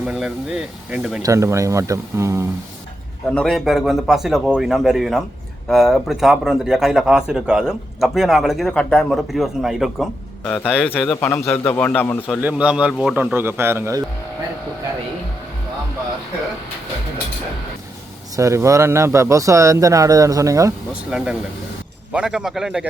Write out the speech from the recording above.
மணிலேருந்து 2 மணி. 2 மணி மட்டும். நிறைய பேருக்கு வந்து பசியில் போவினம் வருவினம், எப்படி சாப்பிட்றது தெரியாது, கையில் காசு இருக்காது. அப்படியே நாங்களுக்கு இது கட்டாயம் ஒரு பிரியோசனமாக இருக்கும். தயவு செய்து பணம் செலுத்த வேண்டாம்னு சொல்லி முதல் முதல் போட்டு இருக்கு பாருங்க. பருப்பு கறி. சாம்பார். சரி, வேறு என்ன? இப்போ பஸ் எந்த நாடுன்னு சொன்னீங்க? பஸ் லண்டனில் இருக்கு. வணக்கம் மக்களே, இன்றைக்கு.